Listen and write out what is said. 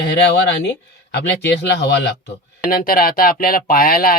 चेहऱ्यावर आणि आपल्या चेस्टला हवा लागतो. त्यानंतर आता आपल्याला पायाला.